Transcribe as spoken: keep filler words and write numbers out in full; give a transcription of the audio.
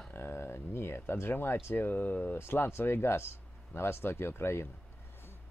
Э, нет, отжимать э, сланцевый газ на востоке Украины.